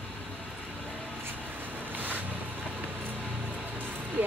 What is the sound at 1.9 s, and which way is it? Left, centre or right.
Vehicle, right.